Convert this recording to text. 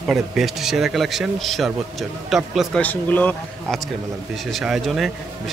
Best সেরা collection, সর্বোচ্চ top class কালেকশনগুলো আজকের মেলার বিশেষ আয়োজনে।